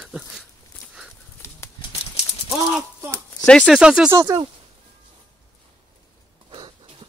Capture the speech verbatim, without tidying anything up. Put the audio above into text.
Oh, fuck! Stay still, stand still, stand still!